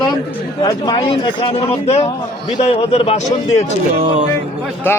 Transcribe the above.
আজমাইন এখানের মধ্যে বিদায় হজের ভাষণ দিয়েছিলেন।